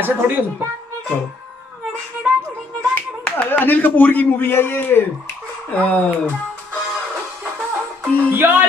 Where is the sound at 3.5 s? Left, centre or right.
Left.